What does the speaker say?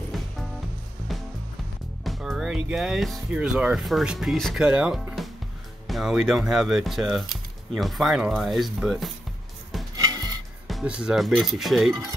Alrighty guys, here's our first piece cut out. Now we don't have it finalized, but this is our basic shape.